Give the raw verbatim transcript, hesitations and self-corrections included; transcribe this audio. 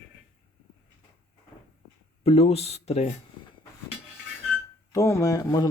Плюс три. То ми можемо.